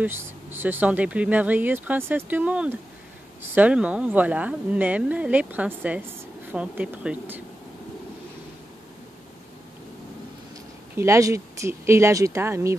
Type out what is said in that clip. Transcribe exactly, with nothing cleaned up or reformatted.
Ce sont des plus merveilleuses princesses du monde. Seulement, voilà, même les princesses font des proutes. Il ajouta, il ajouta à mi.